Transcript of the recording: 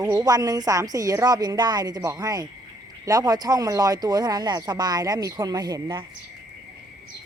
โอ้โหวันหนึ่ง3-4 รอบยังได้เลยจะบอกให้ แล้วพอช่องมันลอยตัวเท่านั้นแหละสบายแล้วมีคนมาเห็นแล้ว